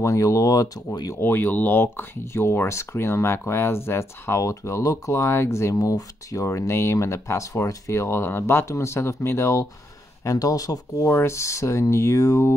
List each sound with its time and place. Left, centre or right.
0.0 s speech: left
1.2 s speech: left
10.2 s speech: left
11.1 s speech: left